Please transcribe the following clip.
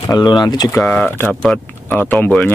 Lalu nanti juga dapat tombolnya.